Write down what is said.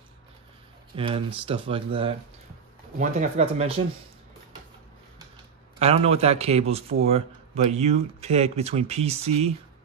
And stuff like that. One thing I forgot to mention, I don't know what that cable's for, but you pick between PC.